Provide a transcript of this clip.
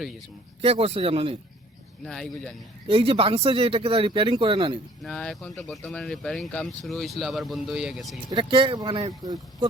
হয়ে গেছে। কে করছে জানো নি? না, এইগুলো জানি না। এই যে ভাঙছে যে, এটাকে তারা রিপেয়ারিং করে না নি? না, এখন তো বর্তমানে রিপেয়ারিং কাম শুরু হয়েছিল, আবার বন্ধ হয়ে গেছে। এটা কে মানে?